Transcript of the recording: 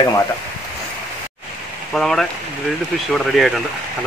മാറ്റാം. അപ്പോൾ നമ്മുടെ ഗ്രിൽഡ് ഫിഷ് ഇവിടെ റെഡി ആയിട്ടുണ്ട്. നല്ല